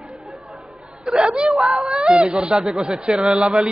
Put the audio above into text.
Rapi u valigia! Vi ricordate cosa c'era nella valigia?